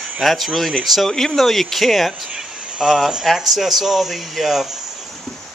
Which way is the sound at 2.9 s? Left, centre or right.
Centre.